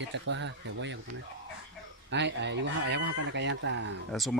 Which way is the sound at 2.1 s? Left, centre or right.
Right.